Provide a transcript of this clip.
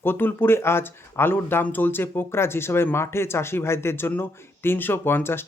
কোতুলপুরে আজ আলুর দাম চলছে পোখরাজ হিসাবে মাঠে চাষি ভাইদের জন্য 350।